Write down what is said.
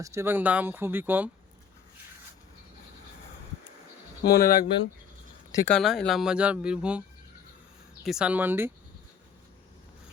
এবং দাম খুবই কম। মনে রাখবেন, ঠিকানা ইলামবাজার, বীরভূম, কিষান মান্ডি।